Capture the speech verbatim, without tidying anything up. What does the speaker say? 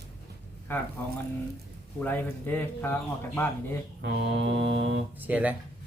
ข้างของมันผู้ไรเพิ่นเด้พาออกจากบ้านนี่เด้ อ๋อเสียแล้ว.